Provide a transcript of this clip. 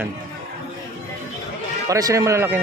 Pares na yung malalaki.